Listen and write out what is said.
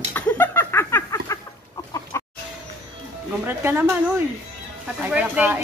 Gumret ka naman, uy. Happy birthday,